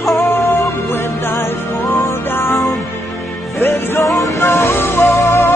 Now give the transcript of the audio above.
Home when I fall down. They don't know.